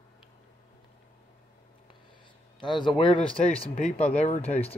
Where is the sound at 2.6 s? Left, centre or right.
Centre.